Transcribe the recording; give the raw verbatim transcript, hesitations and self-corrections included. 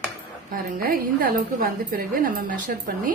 பாருங்க, இந்த அளவுக்கு வந்த பிறகு நம்ம மெஷர் பண்ணி.